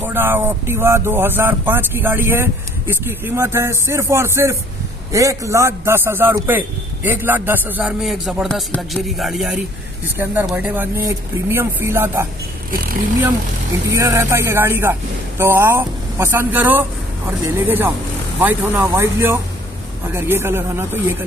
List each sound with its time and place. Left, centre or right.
0.0 s speech: centre
13.8 s speech: centre